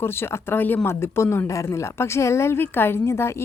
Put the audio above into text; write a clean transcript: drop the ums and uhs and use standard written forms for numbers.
കുറിച്ച് അത്ര വലിയ മതിപ്പൊന്നും ഉണ്ടായിരുന്നില്ല. പക്ഷേ LLB കഴിഞ്ഞതാ.